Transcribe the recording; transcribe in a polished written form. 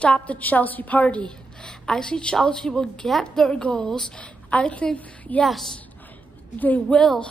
Stop the Chelsea party. I see Chelsea will get their goals. I think, yes, they will.